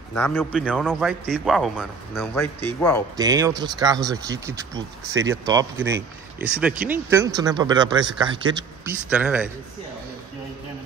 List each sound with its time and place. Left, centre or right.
0.1 s a man's voice: centre
3.2 s a man's voice: centre